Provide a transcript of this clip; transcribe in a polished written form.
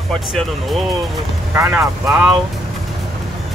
Pode ser ano novo, carnaval.